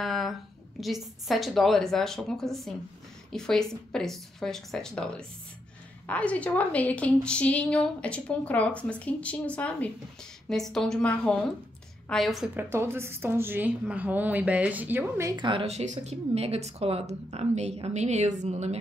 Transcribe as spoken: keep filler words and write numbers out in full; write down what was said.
De sete dólares, acho, alguma coisa assim. E foi esse preço, foi acho que sete dólares. Ai, gente, eu amei, é quentinho, é tipo um Crocs, mas quentinho, sabe? Nesse tom de marrom. Aí eu fui pra todos esses tons de marrom e bege. E eu amei, cara, eu achei isso aqui mega descolado. Amei, amei mesmo, na minha